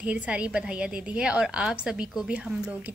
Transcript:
ढेर सारी बधाइयाँ दे दी है और आप सभी को भी हम लोगों की।